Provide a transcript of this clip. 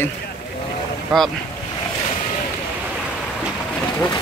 ครับ